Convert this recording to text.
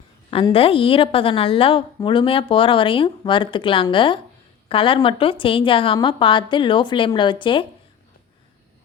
அந்த ஈரப்பதம் நல்லா முழுமையாக போகிற வரையும் வறுத்துக்கலாங்க. கலர் மட்டும் சேஞ்ச் ஆகாமல் பார்த்து லோ ஃப்ளேமில் வச்சே.